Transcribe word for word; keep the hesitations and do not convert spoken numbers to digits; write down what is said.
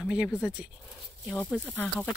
ไม่ใช่พฤศจิ เดี๋ยวพฤษภาเขาก็